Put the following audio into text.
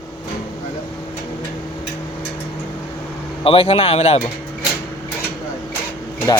เอาไว้ข้างหน้าไม่ได้ปะ ไม่ได้